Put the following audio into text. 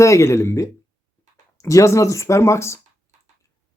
Gelelim bir. Cihazın adı Supermax.